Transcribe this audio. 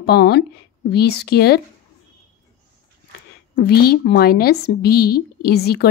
Upon v square v minus b is equal.